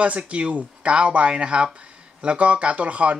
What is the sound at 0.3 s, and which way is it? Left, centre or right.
Speech, right.